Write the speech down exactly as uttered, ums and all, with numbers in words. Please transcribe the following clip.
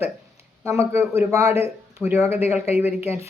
നമുക്ക് ഒരുപാട് പുരോഗതികൾ കൈവരിക്കാൻ.